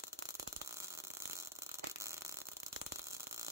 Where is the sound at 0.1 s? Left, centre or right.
Centre.